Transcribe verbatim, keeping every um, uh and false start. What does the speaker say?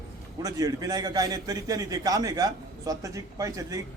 कुठं झेडपी नाही का काय नाही, तरी त्यांनी ते काम आहे का स्वतःची पैशातली.